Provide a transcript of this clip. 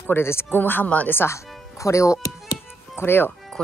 これです。ゴムハンマーでさ、これよ。これ。